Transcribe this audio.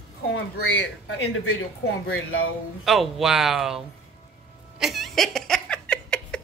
Cornbread, individual cornbread loaves. Oh, wow.